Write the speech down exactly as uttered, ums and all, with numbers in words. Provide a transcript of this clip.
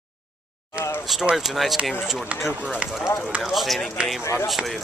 The story of tonight's game was Jordan Cooper. I thought he threw an outstanding game, obviously.